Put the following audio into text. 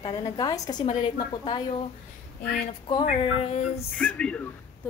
Tara na guys, kasi malilate na po tayo. And of course,